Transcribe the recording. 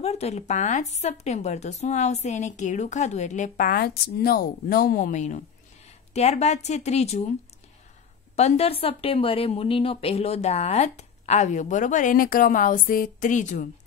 તો એટલે 5 સપ્ટેમ્બર. તો શું આવશે? એને કેળું ખાધું એટલે 5/9, નવમો મહિનો. ત્યારબાદ છે ત્રીજું, 15 સપ્ટેમ્બરે મુનિનો પહેલો દાંત આવ્યો, બરોબર? એને ક્રમ આવશે ત્રીજું.